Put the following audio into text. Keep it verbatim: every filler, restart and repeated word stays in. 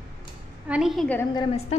आणि हे गरम गरम असताना.